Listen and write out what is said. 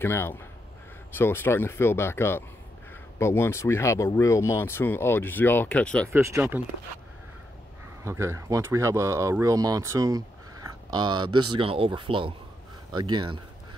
Out. So it's starting to fill back up. But once we have a real monsoon, oh, did y'all catch that fish jumping? Okay, once we have a real monsoon, this is gonna overflow again.